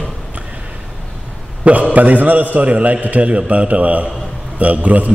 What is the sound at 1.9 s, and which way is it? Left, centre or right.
A man's voice, right.